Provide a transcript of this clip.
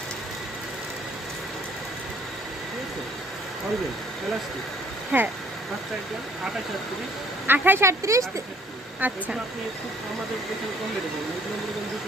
ঠিক আছে, original plastic. হ্যাঁ। বাচ্চা আইটেম 28 38। 28 38। 28 38। আচ্ছা। এগুলো আপনি খুব আমাদের এখানে কম রেটে পাবেন। এগুলো মনে করেন 200।